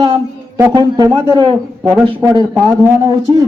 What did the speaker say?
তখন তোমাদেরও পরস্পরের পা ধোয়ানো উচিত।